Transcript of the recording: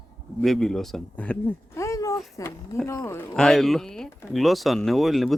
Baby lotion. કઈ lotion? હા, એ lotion ને ઓઇલ ને બધું.